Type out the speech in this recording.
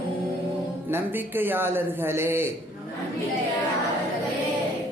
நம்பிக்கையாளர்களே.